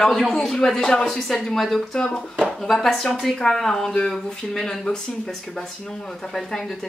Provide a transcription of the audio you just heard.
Alors du coup, Kilou a déjà reçu celle du mois d'octobre. On va patienter quand même avant de vous filmer l'unboxing parce que bah, sinon t'as pas le time de tester.